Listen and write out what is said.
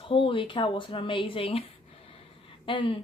Holy cow, was it amazing. And